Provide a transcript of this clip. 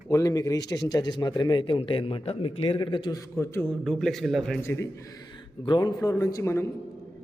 Only మీకు registration charges మాత్రమే అయితే ఉంటాయన్నమాట. మీకు క్లియర్ కట్గా చూసుకోవచ్చు. Duplex villa friends ఇది. గ్రౌండ్ ఫ్లోర్ నుంచి మనం